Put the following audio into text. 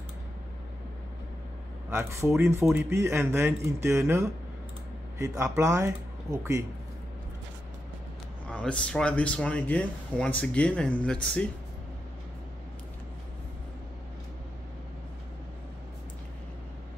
Like 1440p, and then internal, hit apply, okay. Let's try this one again, once again, and let's see.